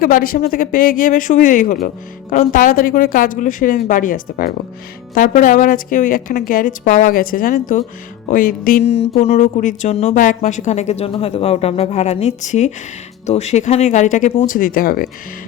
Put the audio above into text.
বাড়ির সামনে থেকে পেয়ে গিয়ে বেশ সুবিধেই হলো, কারণ তাড়াতাড়ি করে কাজগুলো সেরে আমি বাড়ি আসতে পারবো। তারপরে আবার আজকে ওই একখানা গ্যারেজ পাওয়া গেছে জানেন তো, ওই দিন 15-20-র জন্য বা এক মাসে খানেকের জন্য হয়তো বা ওটা আমরা ভাড়া নিচ্ছি, তো সেখানে গাড়িটাকে পৌঁছে দিতে হবে।